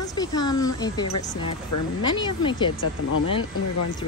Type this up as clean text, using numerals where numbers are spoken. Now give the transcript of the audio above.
Has become a favorite snack for many of my kids at the moment. We're going through